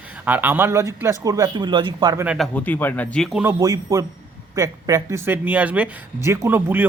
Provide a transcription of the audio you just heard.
আর আমার logic class করবে আর তুমি লজিক পারবে না, এটা হতেই পারে না। যে কোনো বই প্র্যাকটিস সেট নিয়ে আসবে, যে কোনো বুলি।